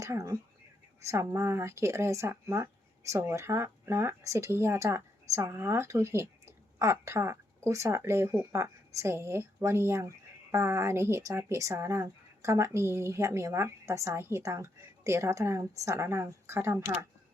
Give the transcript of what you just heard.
Sammā kilesamasodanasiddhiyā ca sādhūhi atthakusalehupasevanīyaṃ pāṇehi cāpi saraṇaṃ gamanīyameva tasmā hi taṃ tiratanaṃ saraṇaṃ gatamha.